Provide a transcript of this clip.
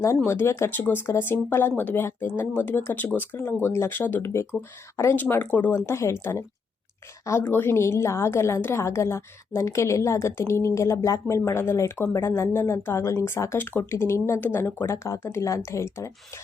ನನ್ನ ಮದುವೆ ಖರ್ಚಿಗೋಸ್ಕರ ಸಿಂಪಲಾಗಿ ಮದುವೆ ಆಗ್ತಾಯಿದ್ದು, ನನ್ನ ಮದುವೆ ಖರ್ಚಿಗೋಸ್ಕರ ನಂಗೆ 1 ಲಕ್ಷ ದುಡ್ಡು ಬೇಕು, ಅರೇಂಜ್ ಮಾಡಿಕೊಡು ಅಂತ ಹೇಳ್ತಾನೆ. ಆಗ ರೋಹಿಣಿ, ಇಲ್ಲ ಆಗಲ್ಲ ಅಂದರೆ ಆಗಲ್ಲ, ನನ್ನ ಕೈಲಿ ಎಲ್ಲ ಆಗುತ್ತೆ, ನೀನು ಹಿಂಗೆಲ್ಲ ಬ್ಲ್ಯಾಕ್ ಮೇಲ್ ಮಾಡೋದೆಲ್ಲ ಇಟ್ಕೊಬೇಡ, ನನ್ನನ್ನಂತೂ ಆಗಲ್ಲ, ನಿಂಗೆ ಸಾಕಷ್ಟು ಕೊಟ್ಟಿದ್ದೀನಿ, ಇನ್ನಂತೂ ನನಗೆ ಕೊಡೋಕ್ಕಾಗೋದಿಲ್ಲ ಅಂತ ಹೇಳ್ತಾಳೆ.